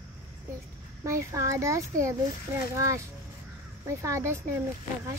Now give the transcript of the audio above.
Next, my father's name is Prakash. My father's name is Prakash.